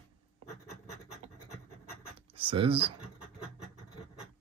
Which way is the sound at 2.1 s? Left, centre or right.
Centre.